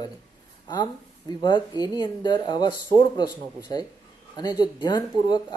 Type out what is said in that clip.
આમ વિભાગ એની અંદર આવા 16 પ્રશ્નો પૂછાય અને જો ધ્યાનપૂર્વક.